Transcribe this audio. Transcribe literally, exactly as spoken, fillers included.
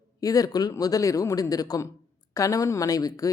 இதற்குள் முதலிரவு முடிந்திருக்கும். கணவன் மனைவிக்கு.